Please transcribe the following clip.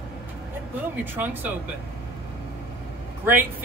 And boom, your trunk's open. Great.